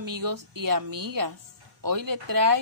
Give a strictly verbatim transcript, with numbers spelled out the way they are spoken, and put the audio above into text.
Amigos y amigas, hoy le traigo.